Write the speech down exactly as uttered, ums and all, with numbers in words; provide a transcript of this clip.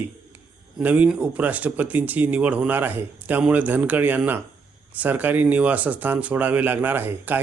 नवीन उपराष्ट्रपतींची निवड होणार आहे. त्यामुळे धनखड यांना सरकारी निवासस्थान सोडावे लागणार आहे. काही.